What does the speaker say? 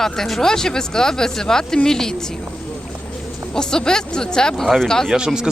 Гроші, ви сказали визивати міліцію. Особисто це було сказано. Правильно, я ж вам сказав.